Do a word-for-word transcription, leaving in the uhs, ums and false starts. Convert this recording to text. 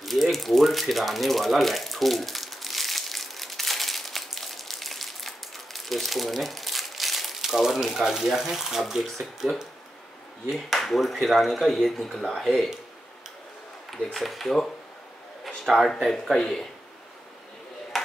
ये गोल फिराने वाला लट्ठू। तो इसको मैंने कवर निकाल लिया है, आप देख सकते हो ये गोल फिराने का ये निकला है, देख सकते हो स्टार टाइप का ये।